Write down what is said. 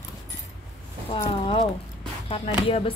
Wow, karena dia besar.